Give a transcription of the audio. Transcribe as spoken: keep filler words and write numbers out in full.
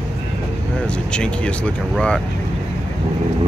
That is the jinkiest looking rock.